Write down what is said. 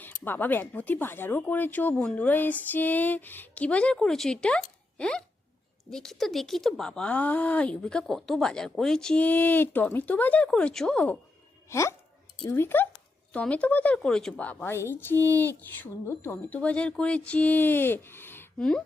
বাবা ব্যাগ ভর্তি বাজারও করেছো, বন্ধুরা এসছে। কি বাজার করেছো এটা? হ্যাঁ, দেখি তো, দেখি তো। বাবা, ইউভিকা কত বাজার করেছে। টমেটো বাজার করেছো? হ্যাঁ ইউভিকা, টমেটো বাজার করেছো? বাবা, এই যে কি সুন্দর টমেটো বাজার করেছে। হুম।